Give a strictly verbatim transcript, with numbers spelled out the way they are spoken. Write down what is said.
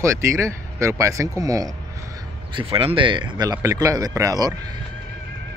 De tigre, pero parecen como si fueran de, de la película de Depredador.